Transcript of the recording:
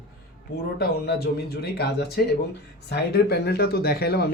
পুরোটা ওড়না জমিন জুড়েই কাজ আছে। এবং সাইডের প্যানেলটা তো দেখাইলাম আমি।